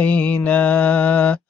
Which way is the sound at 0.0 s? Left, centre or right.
Left.